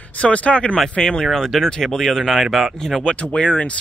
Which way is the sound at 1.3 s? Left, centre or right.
Centre.